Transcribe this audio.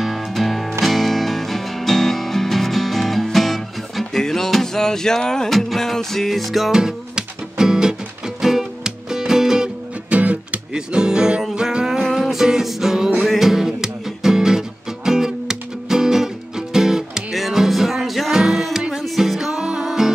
Ain't no sunshine when she's gone. It's no warm when she's away. Ain't no sunshine when she's gone.